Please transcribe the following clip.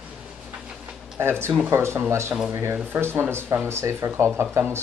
I have two Makoros from the Leshem over here. The first one is from a sefer called Hakdamos.